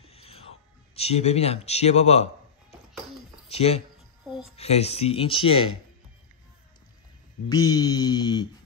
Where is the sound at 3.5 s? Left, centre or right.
Left.